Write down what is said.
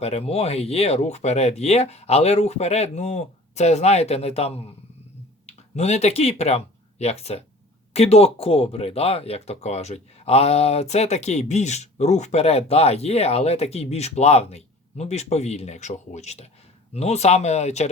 Перемоги є, рух вперед є, але рух вперед, ну, це, знаєте, не там. Ну, не такий прям, як це, кидок кобри, да, як то кажуть. А це такий більш рух вперед, да, є, але такий більш плавний, ну, більш повільний, якщо хочете. Ну, саме через.